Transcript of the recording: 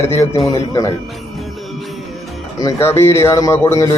2023 ഇട്ടണത്. നിങ്ങൾക്ക് ആ വീഡിയോ കാണുമ്പോൾ കൊടുങ്ങല്ലൂർ.